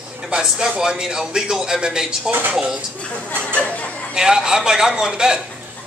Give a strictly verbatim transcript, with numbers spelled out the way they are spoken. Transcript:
And by snuggle, I mean a legal M M A chokehold. And I, I'm like, I'm going to bed.